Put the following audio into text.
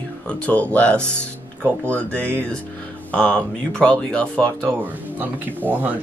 until the last couple of days, you probably got fucked over. I'm gonna keep 100.